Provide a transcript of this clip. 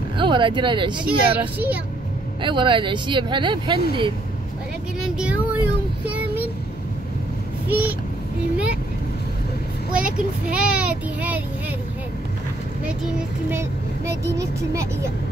ايوا راه ديرها العشية، راه العشية. ايوا راه العشية بحالها بحال الليل، ولكن نديرو يوم كامل في الماء، ولكن في هذه مدينة الماء، مدينة المائية.